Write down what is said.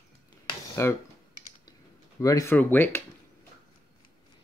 So, ready for a wick.